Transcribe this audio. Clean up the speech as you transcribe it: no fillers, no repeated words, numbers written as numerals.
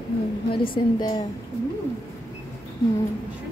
What is in there?